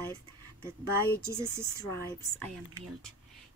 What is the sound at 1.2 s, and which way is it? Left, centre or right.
Speech, centre.